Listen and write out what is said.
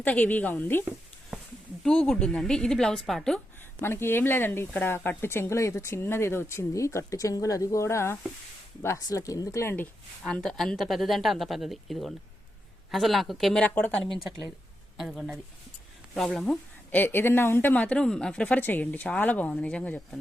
హెవీగా ఉంది, too good ఉందండి. ఇది బ్లౌజ్ పార్ట్. మనకి ఏం లేదండి, ఇక్కడ కట్టు చెంగులో ఏదో చిన్నది ఏదో వచ్చింది. కట్టు చెంగులు అది కూడా అసలు ఎందుకులేండి, అంత అంత పెద్దదంటే అంత పెద్దది. ఇదిగోండి, అసలు నాకు కెమెరా కూడా కనిపించట్లేదు. అదిగోండి, అది ప్రాబ్లము. ఏదన్నా ఉంటే మాత్రం ప్రిఫర్ చేయండి, చాలా బాగుంది నిజంగా చెప్తున్నా.